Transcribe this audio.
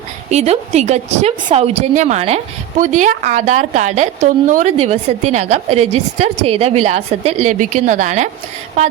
ഇതും തികച്ചും സൗജന്യമാണ്. പുതിയ ആധാർ കാർഡ് 90 ദിവസത്തിനകം രജിസ്റ്റർ ചെയ്ത വിലാസത്തിൽ ലഭിക്കുന്നതാണ്.